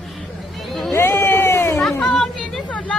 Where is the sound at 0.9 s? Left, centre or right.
Left.